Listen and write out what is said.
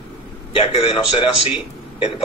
Ya que de no ser así,